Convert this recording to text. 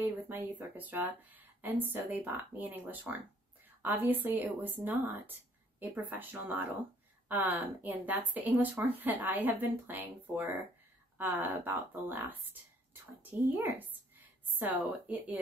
With my youth orchestra, and so they bought me an English horn. Obviously, it was not a professional model, and that's the English horn that I have been playing for about the last 20 years. So it